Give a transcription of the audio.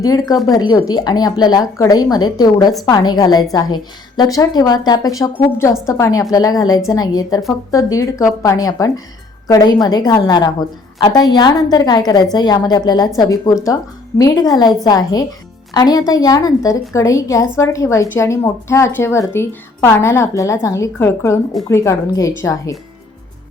1.5 cup भरली होती आणि आपल्याला कढईमध्ये तेवढंच पाणी घालायचं आहे. लक्षात ठेवा, त्यापेक्षा खूप जास्त पाणी आपल्याला घालायचं नाही आहे, तर फक्त 1.5 कप पाणी आपण कढईमध्ये घालणार आहोत. आता यानंतर काय करायचं, यामध्ये आपल्याला चवीपुरतं मीठ घालायचं आहे. आणि आता यानंतर कढई गॅसवर ठेवायची आणि मोठ्या आचेवरती पाण्याला आपल्याला चांगली खळखळून उकळी काढून घ्यायची आहे.